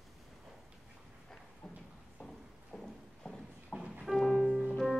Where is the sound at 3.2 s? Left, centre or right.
Centre.